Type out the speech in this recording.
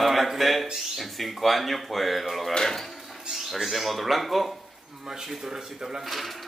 En 5 años pues lo lograremos. Aquí tenemos otro blanco. Un machito rosita blanco.